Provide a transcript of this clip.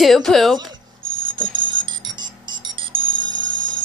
To poop.